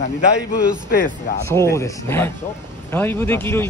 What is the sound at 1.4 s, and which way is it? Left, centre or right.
Speech, centre.